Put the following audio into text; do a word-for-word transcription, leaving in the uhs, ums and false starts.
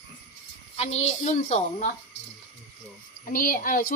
อันนี้รุ่นสองเนาะ อันนี้เออ